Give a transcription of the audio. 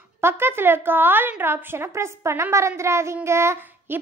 பக்கத்தில் இருக்க ஆல் என்ற ஆப்ஷனை ப்ரெஸ் பண்ண மறந்துடாதீங்க.